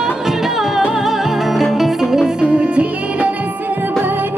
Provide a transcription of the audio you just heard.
Sesuci dan sebening.